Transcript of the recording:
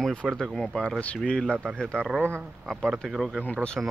Muy fuerte como para recibir la tarjeta roja. Aparte creo que es un roce.